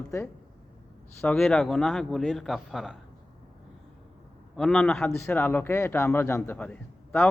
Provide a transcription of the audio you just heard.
সগীরা গুনাহগুলির কাফফারা। অন্যান্য হাদিসের আলোকে এটা আমরা জানতে পারি। তাও।